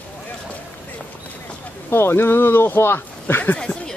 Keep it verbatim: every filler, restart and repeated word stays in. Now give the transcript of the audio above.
哦，你们那么多花。刚才是不是有？